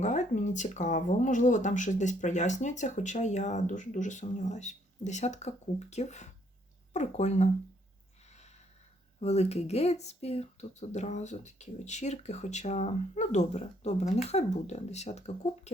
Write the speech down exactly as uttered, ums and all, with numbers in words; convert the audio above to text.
Гайд, мені цікаво. Можливо, там щось десь прояснюється, хоча я дуже-дуже сумніваюся. Десятка кубків. Прикольно. Великий Гетсбі, тут одразу такі вечірки, хоча, ну добре, добре, нехай буде. Десятка кубків.